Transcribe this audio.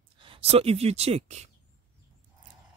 So if you check